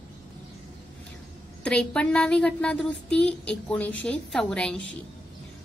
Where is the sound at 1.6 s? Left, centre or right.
Centre.